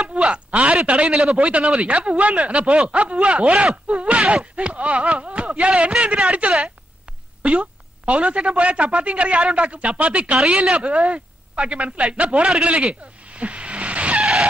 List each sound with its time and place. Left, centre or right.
0.0 s a sound: right
0.8 s a woman's voice: right
12.6 s vehicle: right
14.2 s vehicle: centre